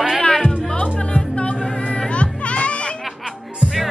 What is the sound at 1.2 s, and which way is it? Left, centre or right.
Music, left.